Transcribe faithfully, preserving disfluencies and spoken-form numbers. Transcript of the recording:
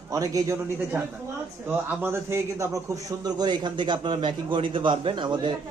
অনেকে এই জন্য নিতে চান না। তো আমাদের থেকে কিন্তু আপনারা খুব সুন্দর করে এখান থেকে আপনারা মেকিং করে নিতে পারবেন আমাদের।